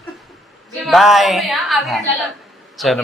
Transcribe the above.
Bye. चलो.